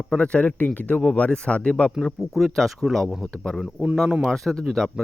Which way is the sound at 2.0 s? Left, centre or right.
Centre.